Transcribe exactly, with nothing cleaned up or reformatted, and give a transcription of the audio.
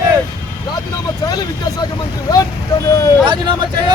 రాజీనామా చేయాలి విద్యాశాఖ మంత్రి వెంటనే. రాజీనామా చేయాలి.